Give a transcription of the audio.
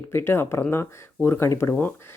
போயிட்டு அப்புறம் தான் ஊருக்கு அனுப்பிடுவோம்.